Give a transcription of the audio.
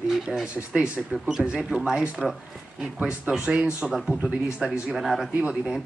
Di se stesse, per cui per esempio un maestro in questo senso dal punto di vista visivo e narrativo diventa